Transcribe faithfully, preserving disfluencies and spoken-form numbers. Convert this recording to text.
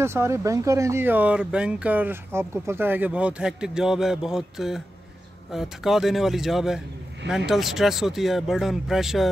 सारे बैंकर हैं जी, और बैंकर आपको पता है कि बहुत हेक्टिक जॉब है, बहुत थका देने वाली जॉब है, मेंटल स्ट्रेस होती है, बर्डन, प्रेशर।